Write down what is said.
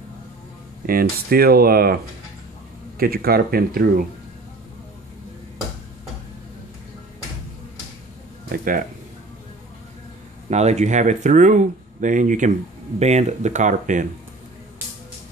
and still get your cotter pin through like that. Now that you have it through, then you can bend the cotter pin.